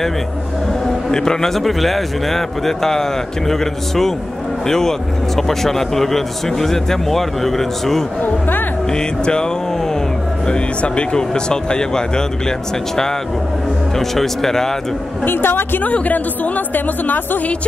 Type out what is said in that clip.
E para nós é um privilégio, né, poder estar aqui no Rio Grande do Sul. Eu sou apaixonado pelo Rio Grande do Sul, inclusive até moro no Rio Grande do Sul. Opa! Então, e saber que o pessoal está aí aguardando o Guilherme Santiago, que é um show esperado. Então aqui no Rio Grande do Sul nós temos o nosso hit.